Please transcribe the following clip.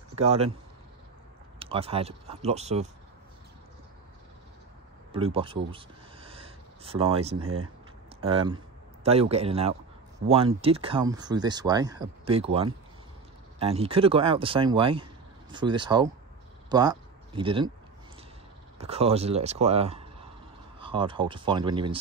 The garden, I've had lots of bluebottles, flies in here. They all get in and out. One did come through this way, a big one, and he could have got out the same way through this hole, but he didn't, because look, it's quite a hard hole to find when you're